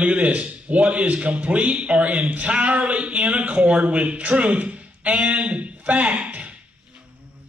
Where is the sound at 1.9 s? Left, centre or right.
Right.